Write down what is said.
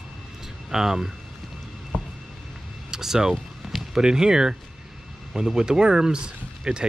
But in here, with the worms, it takes